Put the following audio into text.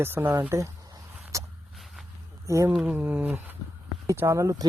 చేస్తున్నానంటే ఏం ఈ ఛానల్.